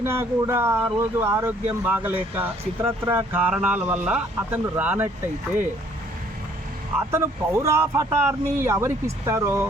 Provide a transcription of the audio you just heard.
కూడా ఆ రోజు ఆరోగ్యం బాగలేక ఇతరత్ర కారణాల వల్ల అతను రానట్టయితే అతను power of attorney ఎవరికి ఇస్తారో.